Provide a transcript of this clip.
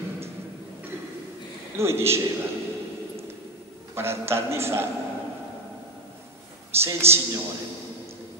Lui diceva, 40 anni fa, se il Signore